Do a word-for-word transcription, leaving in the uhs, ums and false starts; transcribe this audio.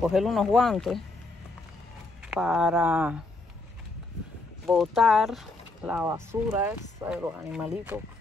Coger unos guantes para botar la basura esa de los animalitos.